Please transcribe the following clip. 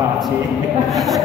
Sì.